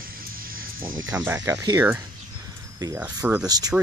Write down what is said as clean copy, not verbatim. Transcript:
When we come back up here, the furthest tree.